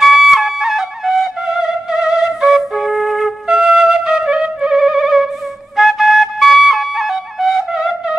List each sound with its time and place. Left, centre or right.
0.0 s music: centre
5.8 s flute: centre